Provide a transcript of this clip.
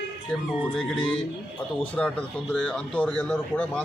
ಕೆಮ್ಮು, ನೆಗಡಿ ಅಥವಾ ಉಸಿರಾಟದ ತೊಂದರೆ ಅಂಥವ್ರಿಗೆಲ್ಲರೂ ಕೂಡ.